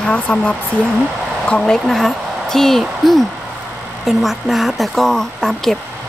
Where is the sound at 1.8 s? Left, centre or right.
Centre.